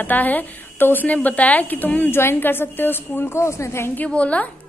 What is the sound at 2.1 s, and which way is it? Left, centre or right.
A woman's voice, left.